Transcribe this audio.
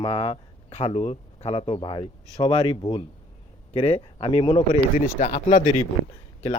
মা, খালু, খালাতো ভাই সবারই ভুল। কেরে আমি মনে করি এই জিনিসটা আপনাদেরই ভুল। কেলে।